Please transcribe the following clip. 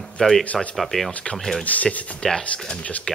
Very excited about being able to come here and sit at the desk and just get